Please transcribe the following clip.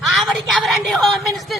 ఆవిడకి ఎవరండి home minister?